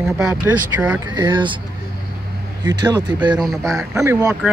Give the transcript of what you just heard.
About this truck is utility bed on the back. Let me walk around.